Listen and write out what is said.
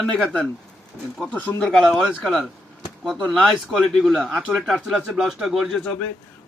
কাতান, কত সুন্দর colour, orange colour, কত নাইস কোয়ালিটিগুলো। আঁচলের টার্সেল আছে, ব্লাউজটা গর্জিয়াস হবে।